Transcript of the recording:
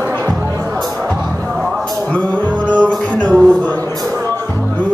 Moon over Canova.